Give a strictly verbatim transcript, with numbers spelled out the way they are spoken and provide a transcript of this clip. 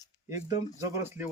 एकदम जबरदस्त लेवल.